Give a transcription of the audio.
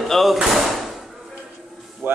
Okay.